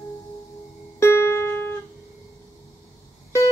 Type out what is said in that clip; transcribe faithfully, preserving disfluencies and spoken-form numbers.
(no speech)